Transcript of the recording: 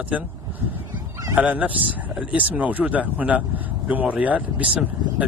على نفس الاسم الموجودة هنا بمونريال باسم.